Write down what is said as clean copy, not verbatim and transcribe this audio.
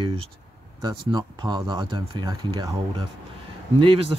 Used. That's not part that I don't think I can get hold of. Neither's the